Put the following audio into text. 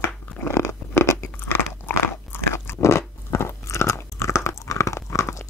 (no speech)